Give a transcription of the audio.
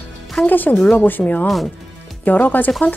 한 개씩 눌러보시면 여러 가지.